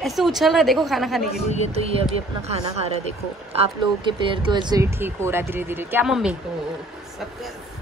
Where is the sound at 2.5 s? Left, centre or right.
Centre.